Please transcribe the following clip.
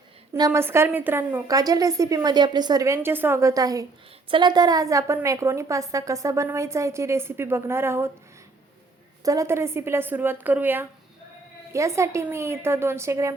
नमस्कार मित्रांनो, काजल रेसिपीमध्ये आपले सर्वांचे स्वागत आहे. चला तर आज आपण मॅक्रोनी पास्ता कसा बनवायचा याची रेसिपी बघणार आहोत. चला तर रेसिपीला सुरुवात करूया. यासाठी मी इथं 200 ग्रॅम.